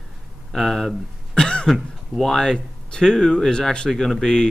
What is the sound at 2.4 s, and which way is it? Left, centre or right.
Speech, centre.